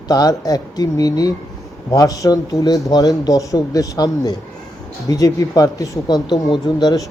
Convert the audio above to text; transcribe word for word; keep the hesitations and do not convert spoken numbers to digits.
তার একটি mini version তুলে ধরেন দর্শকদের সামনে। বিজেপি প্রার্থী সুকান্ত মজুমদারের।